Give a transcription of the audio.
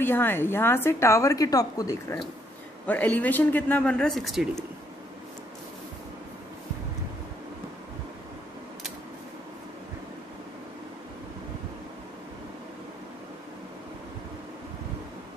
यहाँ है, यहाँ से टावर के टॉप को देख रहा है और एलिवेशन कितना बन रहा है 60 डिग्री।